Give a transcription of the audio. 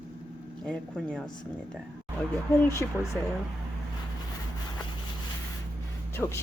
엘콘이었습니다. 여기 홍시 보세요. 적시.